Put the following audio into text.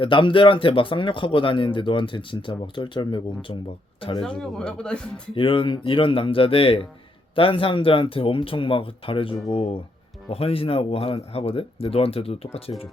남들한테 막 쌍욕하고 다니는데 너한테 진짜 막 쩔쩔매고 엄청 막 잘해주고 막 쌍욕을 하고 다니는데. 이런 남자 대 다른 사람들한테 엄청 막 잘해주고 막 헌신하고 하거든? 근데 너한테도 똑같이 해줘.